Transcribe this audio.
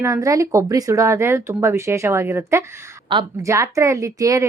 ಅಂದರೆ ಅಲ್ಲಿ ಕೊಬ್ಬರಿ ಸುಡೋದೇ ತುಂಬ ವಿಶೇಷವಾಗಿರುತ್ತೆ. ಆ ಜಾತ್ರೆಯಲ್ಲಿ ತೇರು.